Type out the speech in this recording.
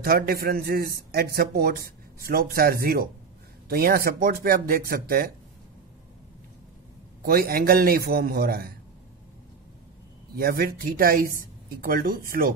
Third difference is at supports slopes are zero. तो यहाँ supports पे आप देख सकते हैं कोई एंगल नहीं फॉर्म हो रहा है या फिर theta is equal to slope.